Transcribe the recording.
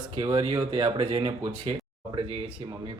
કેવો રહ્યો તે આપણે જઈને પૂછીએ. આપણે જઈએ છીએ મમ્મી.